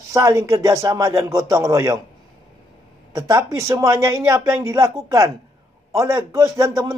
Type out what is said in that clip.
Saling kerjasama dan gotong royong. Tetapi semuanya ini apa yang dilakukan oleh Gus dan teman.